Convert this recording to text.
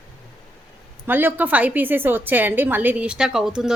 మళ్ళీ ఒక 5 పీసెస్ వచ్చాయండి. మళ్ళీ రీస్టాక్ అవుతుందో.